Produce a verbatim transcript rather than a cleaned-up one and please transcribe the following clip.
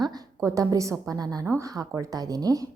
ಕೊತ್ತಂಬರಿ ಸೊಪ್ಪನ್ನು ನಾನು ಹಾಕ್ಕೊಳ್ತಾ ಇದ್ದೀನಿ.